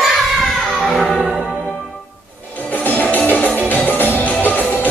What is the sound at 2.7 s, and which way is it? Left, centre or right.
Music, left.